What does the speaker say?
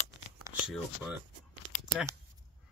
shield, but yeah.